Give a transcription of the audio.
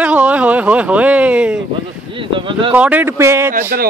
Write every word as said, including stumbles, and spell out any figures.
होए होए होए होए, रिकॉर्डेड पेच।